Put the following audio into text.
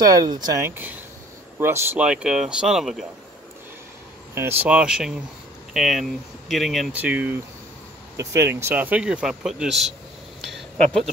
Side of the tank rusts like a son of a gun, and it's sloshing and getting into the fitting. So I figure if I put the